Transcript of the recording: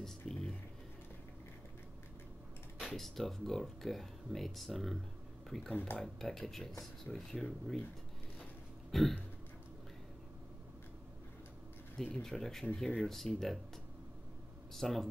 Is the Christoph Gohlke made some precompiled packages. So if you read the introduction here, you'll see that some of